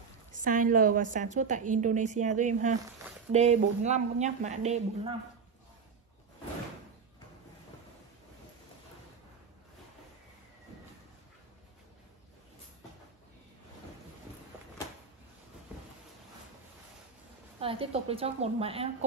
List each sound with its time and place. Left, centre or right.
0.3 s a woman's voice: right
17.6 s a woman's voice: centre